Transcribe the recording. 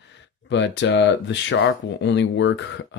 But the shock will only work.